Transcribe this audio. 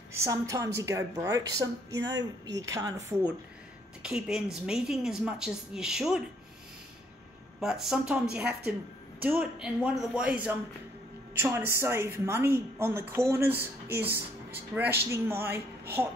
Sometimes you go broke, you know, you can't afford to keep ends meeting as much as you should. But sometimes you have to do it, and one of the ways I'm trying to save money on the corners is rationing my hot